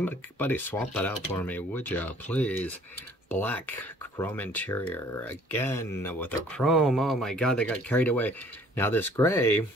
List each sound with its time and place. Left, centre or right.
0.0 s speech: centre